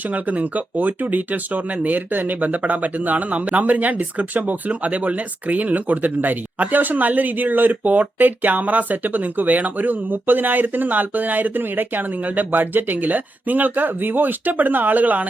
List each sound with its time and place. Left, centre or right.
0.1 s speech: right